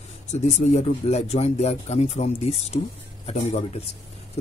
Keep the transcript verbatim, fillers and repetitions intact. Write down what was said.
So this way you have to like join, they are coming from these two atomic orbitals. So